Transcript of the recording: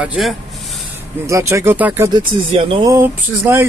Dlaczego taka decyzja? No, przyznaję